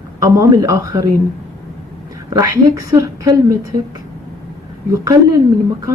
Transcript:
أمام الآخرين، راح يكسر كلمتك، يقلل من مكانتك.